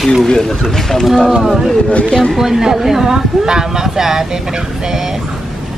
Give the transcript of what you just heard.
Iuwi na sila. Tama-tama na sila. Tiyempuan natin. Tama sa ate, Princess.